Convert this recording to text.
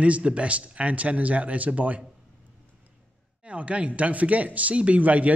Is the best antennas out there to buy. Now again, don't forget, CB Radio.